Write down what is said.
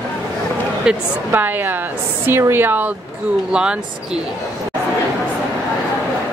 It's by Cyril Gulansky.